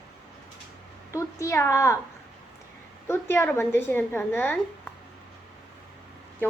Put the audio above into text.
또띠아로 만드시는 편은.